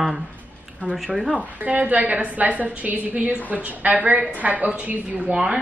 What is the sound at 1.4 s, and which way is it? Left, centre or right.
A woman's voice, right.